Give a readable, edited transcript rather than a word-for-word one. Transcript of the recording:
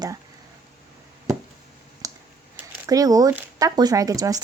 그리고 딱 보시면 알겠지만.